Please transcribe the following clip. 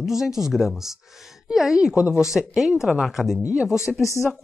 200 gramas. E aí, quando você entra na academia, você precisa